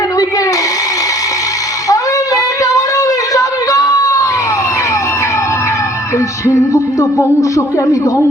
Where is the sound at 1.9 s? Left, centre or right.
Left.